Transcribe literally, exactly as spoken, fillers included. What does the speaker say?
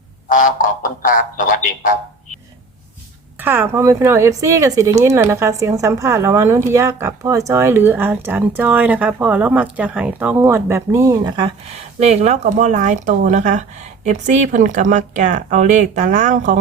ครับขอบคุณครับ สวัสดีครับ ค่ะพ่อแม่พี่น้อง FC ก็สิได้ยินแล้วนะคะ เสียงสัมภาษณ์ระหว่างนนทิยากับพ่อจ้อยหรืออาจารย์จ้อยนะคะพ่อเรามักจะให้ต้องงวดแบบนี้นะคะ เลขเราก็บ่หลายโตนะคะ FC เพิ่นก็มักจะเอาเลขตารางของ